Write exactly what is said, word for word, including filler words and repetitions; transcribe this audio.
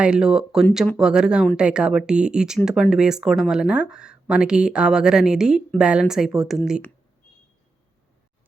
కొంచెం వగరుగా ఉంటాయి కాబట్టి ఈ చింతపండు వేసుకోవడం వలన మనకి ఆ వగరు అనేది బ్యాలెన్స్ అయిపోతుంది.